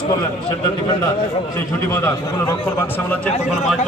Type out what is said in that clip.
করলেন centre defender সেই ঝুটি বাঁধা, কখনো রক্ষণ ভাগ সামলাচ্ছে, কখনো মাঝ।